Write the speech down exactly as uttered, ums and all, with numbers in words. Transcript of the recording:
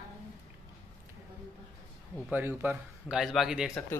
ऊपर ही ऊपर। गाइस बाकी देख सकते हो।